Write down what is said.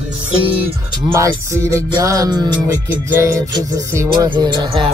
See, might see the gun. Wicked J and Trizzy C, we're here to have.